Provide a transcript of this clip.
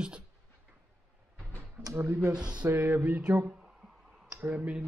Jeg lige ved at se video af min.